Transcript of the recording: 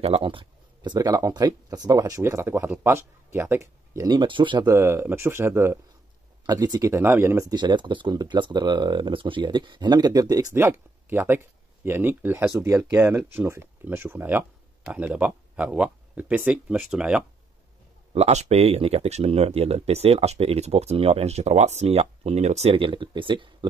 على entrée، كتبرك على entrée، كتصبر واحد شوية، كتعطيك واحد ال page كيعطيك، يعني ما تشوفش هاد l'étiquette هنا، يعني ما تديش عليها، تقدر تكون مبدله، تقدر ما تكونش هي هذيك. هنا ملي كدير dxdiag كيعطيك يعني الحاسوب ديالك كامل شنو فيه. كما تشوفوا معايا، ها حنا دابا ها هو ال PC كما شفتوا معايا ال HP، يعني كيعطيك من النوع ديال ال PC، ال HP EliteBook 840 G3، السمية وال numéro de série ديال ال PC.